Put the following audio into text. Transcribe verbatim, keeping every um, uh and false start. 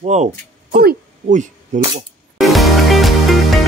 Wow. Uy! Uy, dalawa.